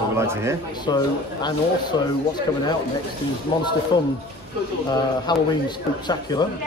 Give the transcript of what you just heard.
We like to hear. So, and also what's coming out next is Monster Fun Halloween Spooktacular.